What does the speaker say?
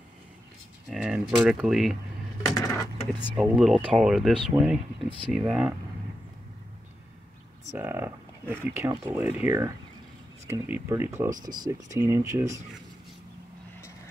And vertically, it's a little taller this way. You can see that. It's, if you count the lid here, it's going to be pretty close to 16 inches.